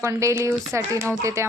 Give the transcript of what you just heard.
पण डेली यूजसाठी नव्हते त्या.